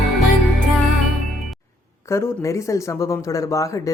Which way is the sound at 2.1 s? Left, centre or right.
Left.